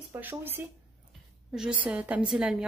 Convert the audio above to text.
C'est pas chaud ici. Juste tamiser la lumière.